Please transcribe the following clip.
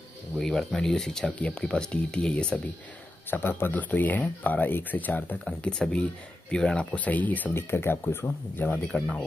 वही वर्तमान जो शिक्षा की आपके पास TET है, ये सभी शपथ पत्र दोस्तों ये है 12/1 से 4 तक अंकित सभी विवरण आपको सही ये सब लिख करके आपको इसको जमा भी करना होगा।